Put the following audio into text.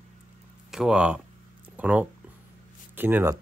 今日はこの気になっ